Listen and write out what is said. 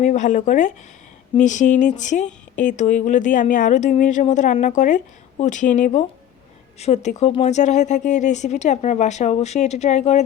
আমি ভালো করে মিশিয়ে নিচ্ছি। এই তো এগুলো দিয়ে আমি আরও 2 মিনিটের মতো রান্না করে উঠিয়ে নেব। সত্যি খুব মজার হয়ে থাকে এই রেসিপিটি, আপনার বাসায় অবশ্যই এটা ট্রাই করে।